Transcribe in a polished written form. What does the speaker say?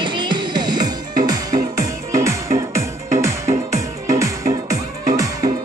(no speech)